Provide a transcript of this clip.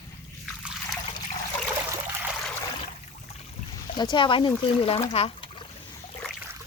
เราแช่ไว้1 คืนอยู่แล้วนะคะ